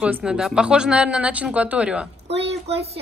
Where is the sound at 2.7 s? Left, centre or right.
Centre.